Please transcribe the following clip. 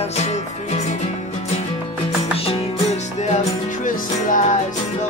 She was there with crystal eyes.